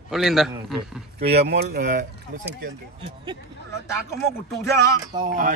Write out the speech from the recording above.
Ua li ntawd. Tsuas yog muab lub xeeb cia lawv tas koj muab kuv tus thiab los.